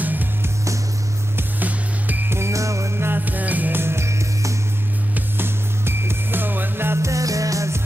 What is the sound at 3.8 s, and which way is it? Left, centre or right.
Music, right.